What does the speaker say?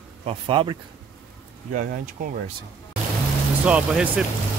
Pra fábrica. Já já a gente conversa. Pessoal, para receber.